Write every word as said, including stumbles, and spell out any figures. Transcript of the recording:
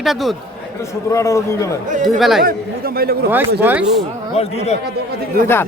এটা দুধ? সতেরো আঠারো দুই বেলায়। দুই বেলায়। বয়স বয়স বয়স দুই দাঁত। দুই দাঁত।